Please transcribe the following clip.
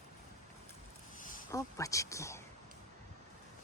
Опачки.